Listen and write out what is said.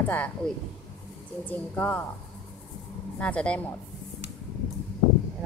จะอุ๊ย จริงๆก็ น่าจะได้หมด